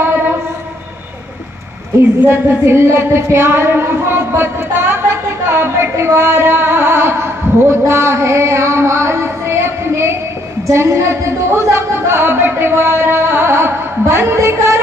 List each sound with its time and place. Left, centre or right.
2.2 s a woman's voice: right